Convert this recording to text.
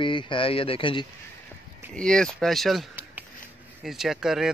भी है। ये देखें जी, ये स्पेशल ये चेक कर रहे हैं।